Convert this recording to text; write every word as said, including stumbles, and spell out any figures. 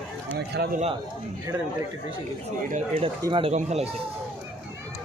আমার খেলাধুলা এটার ভিতরে একটু বেশি খেলছি, এটা এটা এই মাঠে কম খেলা হয়েছে।